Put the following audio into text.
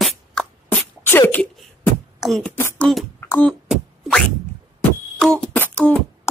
Check it.